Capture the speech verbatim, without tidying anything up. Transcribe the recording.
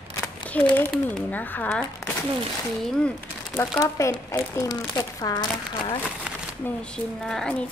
เค้กหมีนะคะหนึ่งชิ้น แล้วก็เป็นไอติมเป็ดฟ้านะคะ หนึ่งชิ้นนะ อันนี้